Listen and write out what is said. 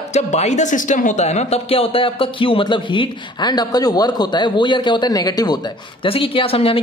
जब by the system होता है ना तब क्या होता है, आपका क्यू मतलब हीट एंड आपका जो वर्क होता है वो यार क्या होता है, नेगेटिव होता है। जैसे कि क्या समझाने